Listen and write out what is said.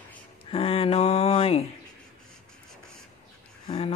ฮานอย ฮาน